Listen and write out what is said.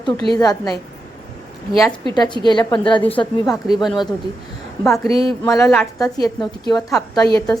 तुटली जात नाही. याच पिठाची गेल्या 15 दिवसात मी भाकरी बनवत होती. भाकरी मला लाटताच येत नव्हती किंवा थापता येतच.